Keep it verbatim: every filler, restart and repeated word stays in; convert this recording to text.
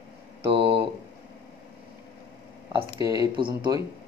তো আজকে এই পর্যন্তই।